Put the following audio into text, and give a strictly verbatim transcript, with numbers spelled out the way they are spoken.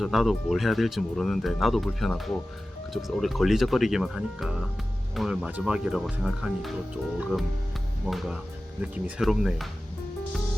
나도 뭘 해야 될지 모르는데 나도 불편하고 그쪽에서 오래 걸리적거리기만 하니까 오늘 마지막이라고 생각하니 또 조금 뭔가 느낌이 새롭네요.